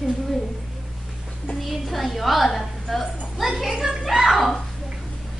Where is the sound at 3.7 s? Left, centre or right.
Centre.